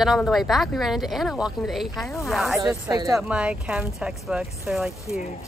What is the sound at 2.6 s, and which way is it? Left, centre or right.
Speech, centre.